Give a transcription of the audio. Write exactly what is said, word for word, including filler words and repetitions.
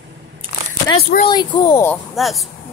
That's really cool. That's